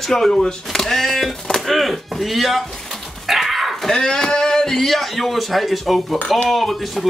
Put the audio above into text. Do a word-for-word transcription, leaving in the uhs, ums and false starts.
Let's go, jongens. En uh, ja. En ja, jongens, hij is open. Oh, wat is dit.